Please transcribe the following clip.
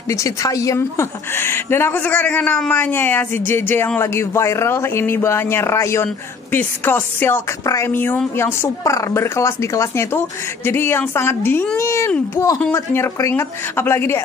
Di Citayam. Dan aku suka dengan namanya ya, si JJ yang lagi viral. Ini bahannya rayon Pisco Silk Premium yang super berkelas di kelasnya itu. Jadi yang sangat dingin banget, nyerap keringet, apalagi di